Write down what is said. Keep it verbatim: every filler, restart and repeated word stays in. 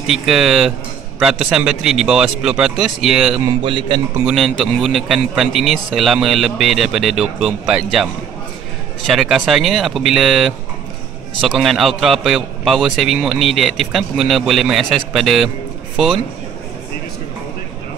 Ketika peratusan bateri di bawah sepuluh peratus, ia membolehkan pengguna untuk menggunakan peranti ini selama lebih daripada dua puluh empat jam. Secara kasarnya, apabila sokongan Ultra Power Saving Mode ni diaktifkan, pengguna boleh mengakses kepada phone.